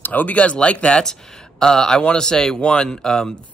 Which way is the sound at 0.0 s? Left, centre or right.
Left.